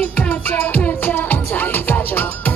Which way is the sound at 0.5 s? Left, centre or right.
Left.